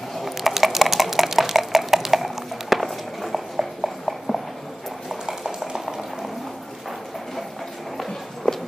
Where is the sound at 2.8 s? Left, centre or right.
Centre.